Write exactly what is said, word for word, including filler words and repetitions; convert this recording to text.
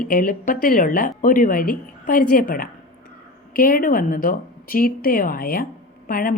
എളുപ്പത്തിലുള്ള ഒരു വഴി പരിചയപ്പെടാം. കേടുവന്നതോ ചീത്തയോ ആയ പഴം.